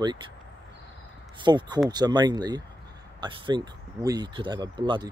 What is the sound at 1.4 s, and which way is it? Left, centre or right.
Speech, centre.